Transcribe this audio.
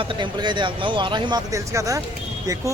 టెంపుల్కి అయితే వెళ్తున్నాం. వారాహి మాత తెలుసు కదా, ఎక్కువ.